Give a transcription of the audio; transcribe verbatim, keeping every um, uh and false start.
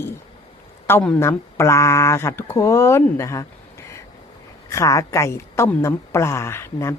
ต้มน้ำปลาค่ะทุกคนนะคะ ขาไก่ต้มน้ำปลาน้ำ